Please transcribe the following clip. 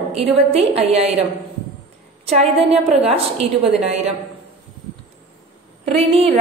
25,000. Chaitanya Prakash 20,000. Rini.